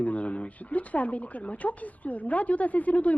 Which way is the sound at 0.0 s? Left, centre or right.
Left.